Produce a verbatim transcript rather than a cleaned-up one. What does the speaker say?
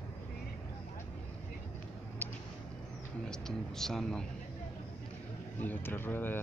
Está un gusano y otra rueda ya.